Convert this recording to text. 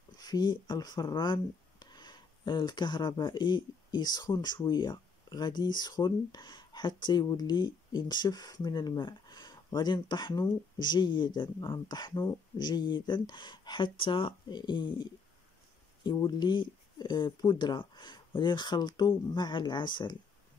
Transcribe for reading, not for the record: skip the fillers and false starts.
في الفران الكهربائي يسخن شوية، غادي يسخن حتى يولي ينشف من الماء. غادي نطحنو جيدا، نطحنو جيدا حتى يولي بودرة. غادي نخلطو مع العسل.